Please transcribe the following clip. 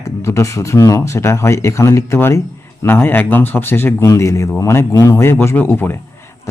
দুটো শূন্য, সেটা হয় এখানে লিখতে পারি, না হয় একদম সব শেষে গুণ দিয়ে লিখে দেবো, মানে গুণ হয়ে বসবে উপরে।